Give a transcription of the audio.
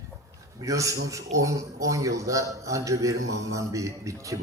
Biliyorsunuz 10 yılda anca verim alınan bir bitki.